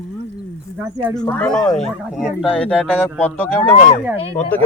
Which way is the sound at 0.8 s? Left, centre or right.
Centre.